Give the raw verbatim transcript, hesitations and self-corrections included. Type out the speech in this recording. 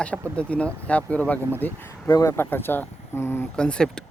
अशा पद्धतीनं ह्या पेरूबागेमध्ये वेगवेगळ्या प्रकारच्या कन्सेप्ट.